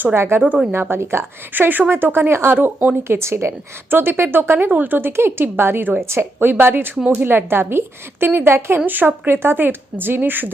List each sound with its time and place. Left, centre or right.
0.0 s speech: right
1.5 s speech: right
3.0 s speech: right
3.8 s speech: right